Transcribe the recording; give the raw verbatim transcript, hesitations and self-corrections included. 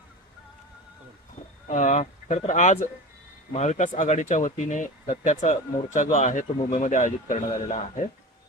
अ, खरं तर आज महाविकास आघाडीच्या वतीने सत्याचा मोर्चा जो आहे तो मुंबईमध्ये आयोजित करण्यात आलेला आहे.